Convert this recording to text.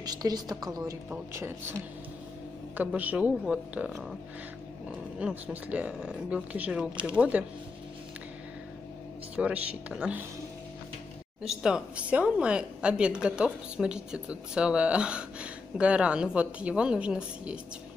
400 калорий получается. КБЖУ, вот, ну, в смысле, белки, жиры, углеводы. Все рассчитано. Ну что, все, мой обед готов. Посмотрите, тут целая гора. Ну вот, его нужно съесть.